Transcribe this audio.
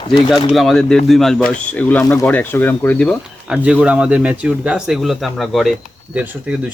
যে গাছগুলো আমাদের 1.5-2 মাস বয়স, এগুলো আমরা গড়ে 100 গ্রাম করে দিব। আর যেগুলো আমাদের ম্যাচিউরড গাছ, এগুলোতে আমরা গড়ে 150 থেকে 200।